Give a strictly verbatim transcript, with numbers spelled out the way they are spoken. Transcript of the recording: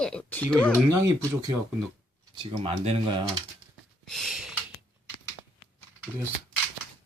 이거 용량이 부족해갖고 너 지금 안 되는 거야. 어디 갔어?